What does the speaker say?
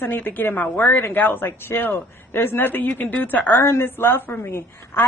I need to get in my word. And God was like, chill. There's nothing you can do to earn this love for me. I